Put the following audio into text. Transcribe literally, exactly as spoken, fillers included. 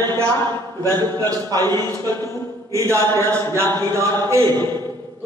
क्या? Magnetic flux phi equal to E dot S या E dot A.